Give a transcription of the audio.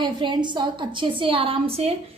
है फ्रेंड्स, और अच्छे से आराम से।